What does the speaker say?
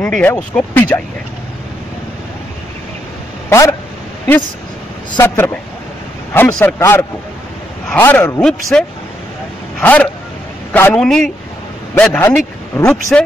है उसको पी जाइए। पर इस सत्र में हम सरकार को हर रूप से, हर कानूनी वैधानिक रूप से।